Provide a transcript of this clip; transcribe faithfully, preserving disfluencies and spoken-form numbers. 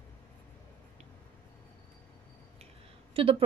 To the